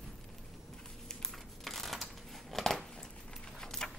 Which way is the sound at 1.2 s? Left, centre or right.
Centre.